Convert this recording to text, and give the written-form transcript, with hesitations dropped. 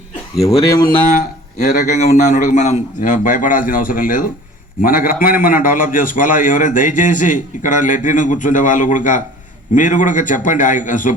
ఎవరేమున్నా ఏ రకంగా ఉన్నా అని కూడా మనం భయపడాల్సిన అవసరం లేదు. మన గ్రామాన్ని మనం డెవలప్ చేసుకోవాలా. ఎవరైనా దయచేసి ఇక్కడ లెట్రిన్ కూర్చుండే వాళ్ళు కూడా మీరు కూడా చెప్పండి.